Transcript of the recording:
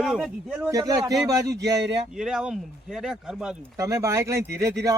અમે કીધેલું. કેટલા કઈ બાજુ જ્યાં રહ્યા? એ રે આવો હેડે ઘર બાજુ. તમે બાઇક લઈને ધીરે ધીરે.